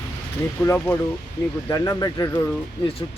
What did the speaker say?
నీ కులపోడు, నీకు దండం పెట్టేటోడు, నీ చుట్టూ.